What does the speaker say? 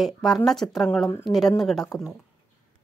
വർണ്ണചിത്രങ്ങളും നിരന്നുകിടക്കുന്നു.